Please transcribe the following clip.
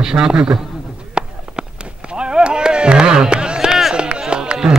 शाबू को।